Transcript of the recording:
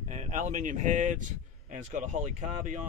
And aluminium heads, and it's got a Holly carby on.